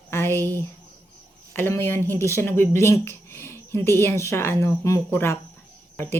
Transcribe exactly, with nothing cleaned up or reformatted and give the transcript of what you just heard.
Ay, alam mo yon, hindi siya nagbi-blink. Hindi yan siya ano, kumukurap.